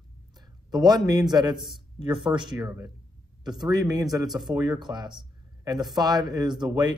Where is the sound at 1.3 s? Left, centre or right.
Centre.